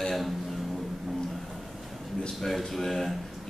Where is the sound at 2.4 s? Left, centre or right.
Centre.